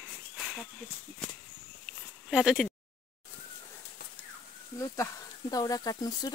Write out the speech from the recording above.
रातो थियो। लु त दाउरा काट्नु सुरु।